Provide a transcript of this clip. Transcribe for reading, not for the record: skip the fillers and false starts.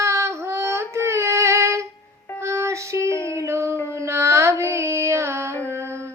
হতে আসিল নাবিয়া।